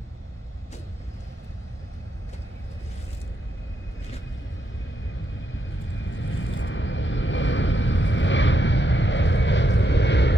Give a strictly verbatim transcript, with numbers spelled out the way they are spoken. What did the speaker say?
(no speech)